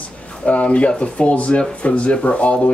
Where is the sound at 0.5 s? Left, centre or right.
Left.